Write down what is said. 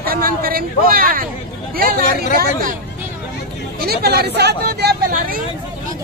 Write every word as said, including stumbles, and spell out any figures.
Teman perempuan, dia lari datang. Ini pelari satu, dia pelari.